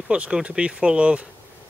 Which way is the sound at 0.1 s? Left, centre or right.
Centre.